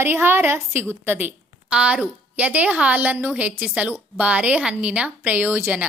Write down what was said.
ಪರಿಹಾರ ಸಿಗುತ್ತದೆ. 6. ಎದೆ ಹಾಲನ್ನು ಹೆಚ್ಚಿಸಲು ಬಾರೆಹಣ್ಣಿನ ಪ್ರಯೋಜನ.